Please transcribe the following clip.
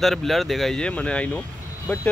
વધારે બ્લર દેખાય છે મને, આઈ નો, બટ.